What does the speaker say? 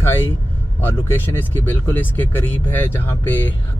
दिखाई और लोकेशन इसकी बिल्कुल इसके करीब है, जहाँ पे।